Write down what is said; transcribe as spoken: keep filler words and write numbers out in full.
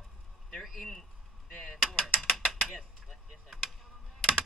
They're in the forest. Yes, like just like this.